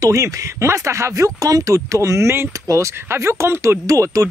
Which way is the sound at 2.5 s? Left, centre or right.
Right.